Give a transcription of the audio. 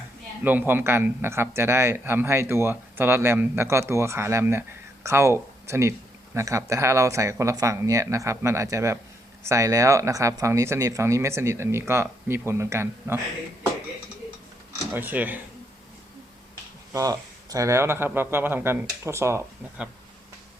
ลงพร้อมกันนะครับ จะได้ทำให้ตัวสล็อตแรมแล้วก็ตัวขาแรมเนี่ยเข้าสนิทนะครับ แต่ถ้าเราใส่คนละฝั่งเนี้ยนะครับ มันอาจจะแบบใส่แล้วนะครับ ฝั่งนี้สนิทฝั่งนี้ไม่สนิทอันนี้ก็มีผลเหมือนกันเนาะ โอเค ก็ใส่แล้วนะครับ เราก็มาทำการทดสอบนะครับ